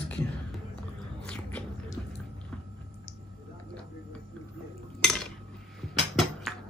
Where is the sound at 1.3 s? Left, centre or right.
Centre.